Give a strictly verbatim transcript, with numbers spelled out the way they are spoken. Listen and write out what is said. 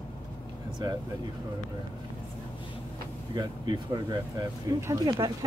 Is that that you photographed? You got you photographed that page. I think I got.